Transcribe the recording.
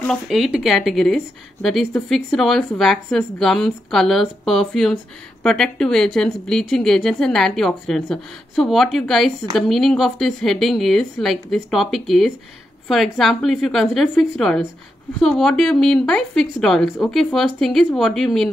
Of 8 categories, that is the fixed oils, waxes, gums, colors, perfumes, protective agents, bleaching agents and antioxidants. So what you guys, the meaning of this heading is, like this topic is, for example, if you consider fixed oils, so what do you mean by fixed oils? Okay, first thing is, what do you mean